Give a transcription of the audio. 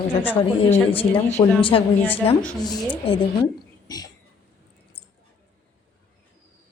শাক সরি, ভেজেছিলাম, কলমি শাক ভেজেছিলাম। এই দেখুন।